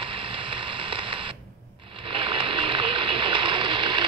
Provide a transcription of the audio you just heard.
मैं 90 सेब की।